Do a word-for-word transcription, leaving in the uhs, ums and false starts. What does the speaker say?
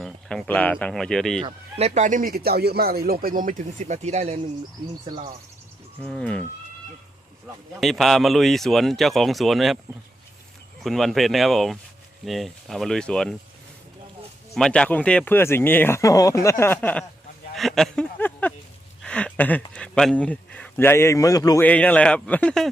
ทั้งปลาทั้งหอยเชอรี่ ครับในปลานี่มีกระเจ้าเยอะมากเลย ลงไปงมไม่ถึง สิบ นาทีได้เลยหนึ่งหนึ่งสลา อืม นี่พามาลุยสวนเจ้าของสวนนะครับ คุณวันเพ็ญนะครับผม นี่พามาลุยสวน มาจากกรุงเทพเพื่อสิ่งนี้ครับผม มันยายเองเหมือนกับปลูกเองนั่นแหละครับ